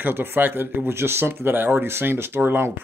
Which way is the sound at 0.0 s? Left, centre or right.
Right.